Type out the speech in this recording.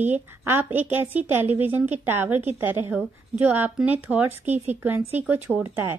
आप एक ऐसी टेलीविजन के टावर की तरह हो जो अपने थॉट्स की फ्रीक्वेंसी को छोड़ता है।